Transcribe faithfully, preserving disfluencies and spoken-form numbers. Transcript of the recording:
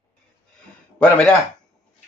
Bueno, mirá.